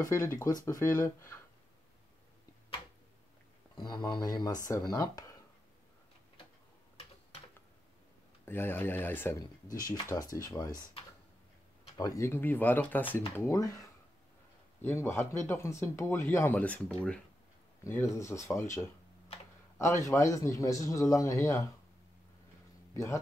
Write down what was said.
Befehle, die Kurzbefehle. Dann machen wir hier mal 7 up. Ja, 7. Die Shift-Taste, ich weiß. Aber irgendwie war doch das Symbol. Irgendwo hatten wir doch ein Symbol. Hier haben wir das Symbol. Nee, das ist das Falsche. Ach, ich weiß es nicht mehr. Es ist nur so lange her. Wir hatten